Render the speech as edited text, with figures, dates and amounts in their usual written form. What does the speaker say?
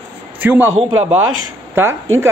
Fio marrom para baixo, tá?